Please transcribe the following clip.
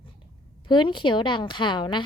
พื้นเขียวด่างขาวนะคะ